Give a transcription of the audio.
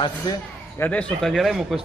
Grazie. E adesso taglieremo questo.